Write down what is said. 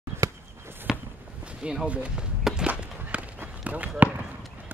Ian, hold this. Don't throw it.